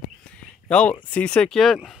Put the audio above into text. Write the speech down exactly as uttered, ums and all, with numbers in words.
Y'all seasick yet?